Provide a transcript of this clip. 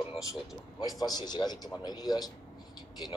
Nosotros. No es fácil llegar y tomar medidas que no.